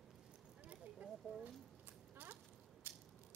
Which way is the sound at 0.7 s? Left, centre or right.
Right.